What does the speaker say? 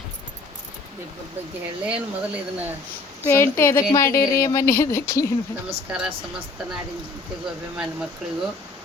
ದೀಪದ ಬಗ್ಗೆ ಹೇಳೇನು ಮೊದಲು ಇದನ್ನ? ಪೇಂಟ್ ಎದಕ್ಕೆ ಮಾಡೀರಿ, ಮನೆ ಎದಕ್ಕೆ ಕ್ಲೀನ್? ನಮಸ್ಕಾರ ಸಮಸ್ತ ನಾಡಿನ ಜನತೆಗೂ, ಅಭಿಮಾನಿ ಮಕ್ಕಳಿಗೂ.